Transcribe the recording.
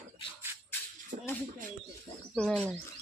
ના ના.